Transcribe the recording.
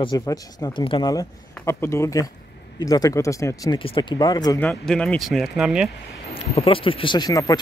Pokazywać na tym kanale, a po drugie, i dlatego też ten odcinek jest taki bardzo dynamiczny jak na mnie, po prostu śpieszę się na pociąg.